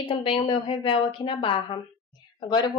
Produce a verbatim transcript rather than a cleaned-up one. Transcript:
E também o meu Revell aqui na barra. Agora eu vou